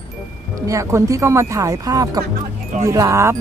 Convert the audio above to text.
เนี่ยคนที่ก็มาถ่ายภาพกับยีราฟ